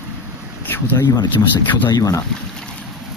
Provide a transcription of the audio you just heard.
巨大イワナ来ました、巨大イワナ。